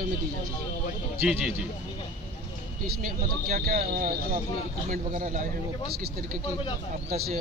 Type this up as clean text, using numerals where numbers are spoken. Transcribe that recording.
में दी जाती है। जी जी जी। तो इसमें मतलब क्या क्या जो आपने इक्विपमेंट वगैरह लाए हैं वो किस किस तरीके की आपदा से?